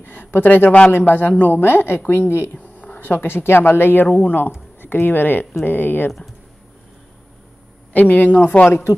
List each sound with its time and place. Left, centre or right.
0.0 s speech: left
2.5 s a woman's voice: left
7.9 s a woman's voice: left
8.6 s speech: left